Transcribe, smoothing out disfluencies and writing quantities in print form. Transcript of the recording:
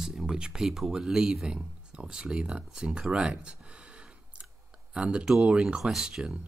In which people were leaving. Obviously that's incorrect. And the door in question.